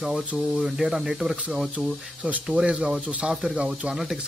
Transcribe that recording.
కావచ్చు, data networks కావచ్చు, so storage కావచ్చు, సాఫ్ట్వేర్ కావచ్చు, అనలిటిక్స్.